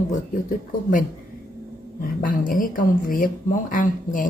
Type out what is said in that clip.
Việc YouTube của mình bằng những cái công việc món ăn nhẹ.